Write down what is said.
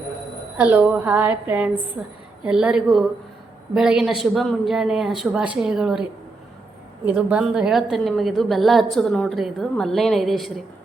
Hello hi friends, ಎಲ್ಲರಿಗೂ ಬೆಳಗಿನ ಶುಭ ಮುಂಜಾನೆಯ ಶುಭಾಶಯಗಳು ರೀ. ಇದು ಬಂದು ಹೇಳ್ತೇನೆ ನಿಮಗಿದು ಬೆಲ್ಲ ಹಚ್ಚೋದು ನೋಡ್ರಿ. ಇದು ಮಲ್ಲಯ್ಯನ ಐದೇಶ್ ರೀ.